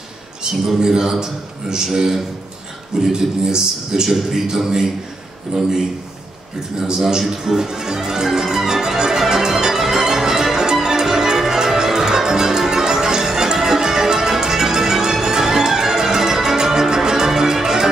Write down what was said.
Som veľmi rád, že budete dnes večer prítomní veľmi pekného zážitku.